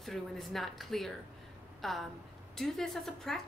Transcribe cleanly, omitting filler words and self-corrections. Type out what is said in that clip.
Through and is not clear. Do this as a practice.